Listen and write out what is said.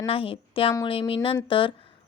नाहीत, त्यामुळे मी नंतर.